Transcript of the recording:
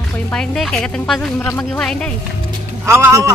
Payong-payong day kay katong pasok mura magiwain day. Awa awa.